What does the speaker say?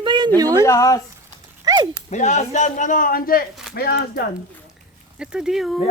Ba yan yun? Yan yung may ahas. Ay! May ahas dyan, ano, Anje? May ahas dyan. Ito di oh.